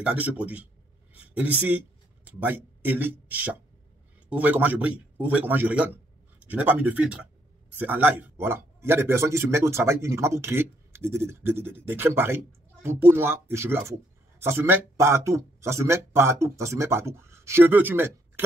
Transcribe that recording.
Regardez ce produit. Elixir by Elisha. Vous voyez comment je brille. Vous voyez comment je rayonne. Je n'ai pas mis de filtre. C'est en live. Voilà. Il y a des personnes qui se mettent au travail uniquement pour créer des crèmes pareilles pour peau noire et cheveux afro. Ça se met partout. Ça se met partout. Ça se met partout. Cheveux, tu mets.